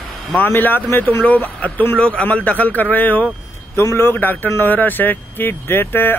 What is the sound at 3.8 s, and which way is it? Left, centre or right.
Speech, left.